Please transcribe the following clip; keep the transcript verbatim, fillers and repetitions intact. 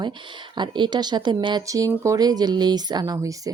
আর এটার সাথে ম্যাচিং করে যে লেস আনা হয়েছে।